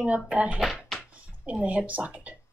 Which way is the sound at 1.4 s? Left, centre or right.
Centre.